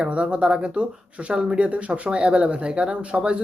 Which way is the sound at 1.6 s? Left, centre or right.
Right.